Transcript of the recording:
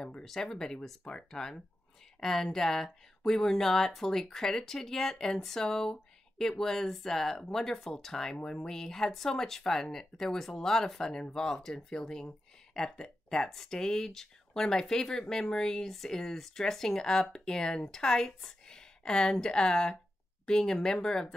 Members. Everybody was part-time. And we were not fully accredited yet. And so it was a wonderful time when we had so much fun. There was a lot of fun involved in fielding at that stage. One of my favorite memories is dressing up in tights and being a member of the